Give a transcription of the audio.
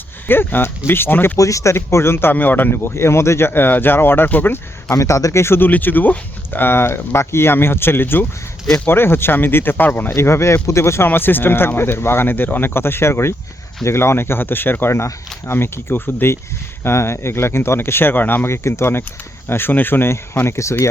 20 থেকে 25 তারিখ পর্যন্ত আমি অর্ডার নেব। এর মধ্যে যারা অর্ডার করবেন আমি তাদেরকেই শুধু লিচু দেবো, বাকি আমি হচ্ছে লিচু এরপরে হচ্ছে আমি দিতে পারবো না। এইভাবে প্রতি বছর আমার সিস্টেম থাকবে। আমাদের বাগানেদের অনেক কথা শেয়ার করি, যেগুলো অনেকে হয়তো শেয়ার করে না। আমি কী কী ওষুধ দিই এগুলা কিন্তু অনেকে শেয়ার করে না। আমাকে কিন্তু অনেক শুনে শুনে অনেক কিছু।